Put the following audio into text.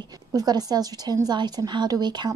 We've got a sales returns item. How do we account